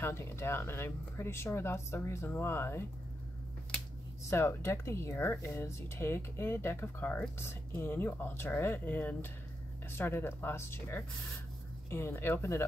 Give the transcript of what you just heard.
Counting it down, and I'm pretty sure that's the reason why. So Deck the Year is you take a deck of cards and you alter it, and I started it last year and I opened it up.